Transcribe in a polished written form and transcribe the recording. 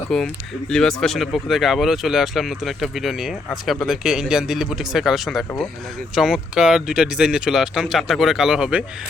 আলাইকুম, লিবাস ফ্যাশনের পক্ষ থেকে আবারও চলে আসলাম নতুন একটা ভিডিও নিয়ে। আজকে আপনাদেরকে ইন্ডিয়ান দিল্লি বুটিক্সের কালেকশন দেখাবো। চমৎকার দুইটা ডিজাইন নিয়ে চলে আসলাম, চারটা করে কালার হবে।